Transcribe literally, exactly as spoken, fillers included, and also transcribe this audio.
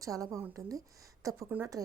చాలా బాగుంటుంది. తప్పకుండా ట్రై.